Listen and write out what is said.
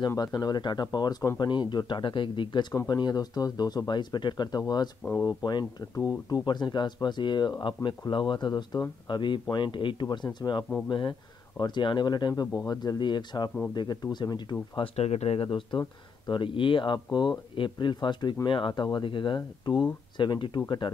हम बात करने वाले टाटा पावर्स कंपनी, जो टाटा का एक दिग्गज कंपनी है दोस्तों। 222 पे ट्रेड करता हुआ आज 0.22% के आसपास ये अप में खुला हुआ था दोस्तों। अभी 0.82% में अप मूव में है और ये आने वाले टाइम पे बहुत जल्दी एक शार्प मूव देकर 272 फर्स्ट टारगेट रहेगा दोस्तों। तो और ये आपको अप्रैल फर्स्ट वीक में आता हुआ दिखेगा 272 का टारगेट।